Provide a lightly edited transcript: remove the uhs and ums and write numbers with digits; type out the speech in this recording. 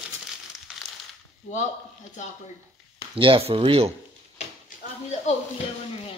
Well, that's awkward. Yeah, for real. Oh, you have one in your hand.